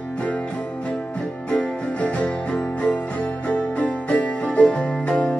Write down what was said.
(no speech)